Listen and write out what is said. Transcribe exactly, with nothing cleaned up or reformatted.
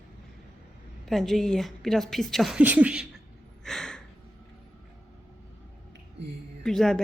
Bence iyi. Biraz pis çalışmış. İyi. Güzel.